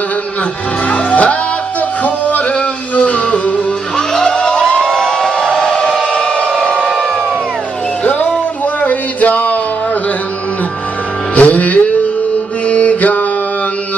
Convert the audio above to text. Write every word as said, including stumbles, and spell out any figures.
At the quarter moon. Don't worry, darling, he'll be gone.